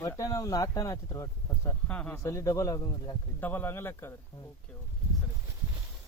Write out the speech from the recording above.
ಒಟ್ಟೆ ನಾವು 4 ಟನ್ ಆತಿತ್ತು ಒಟ್ಟು ವರ್ಷ. ಈ ಸಲ ಡಬಲ್ ಆಗಂಗಿಲ್ಲ ಯಾಕ್ರಿ? ಡಬಲ್ ಹಂಗ ಲೆಕ್ಕ ಅದ್ರಿ. ಓಕೆ ಓಕೆ, ಸರಿ ಸರಿ.